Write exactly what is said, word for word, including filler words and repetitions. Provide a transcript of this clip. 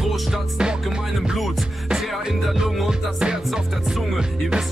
Großstadt-Smog in meinem Blut, Teer in der Lunge und das Herz auf der Zunge. Ihr wisst.